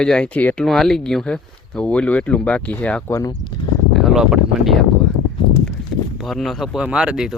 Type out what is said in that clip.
અહીંથી એટલું હાલી ગયું છે, ઓલું એટલું બાકી છે હાંકવાનું. હલો આપણે મંડી હાંકવા. ભરનો થપ્પો મારી દીધો.